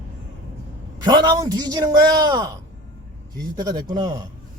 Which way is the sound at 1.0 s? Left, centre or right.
Centre.